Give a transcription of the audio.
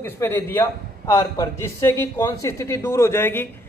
किस पे दे दिया? आर पर, जिससे कि कौन सी स्थिति दूर हो जाएगी?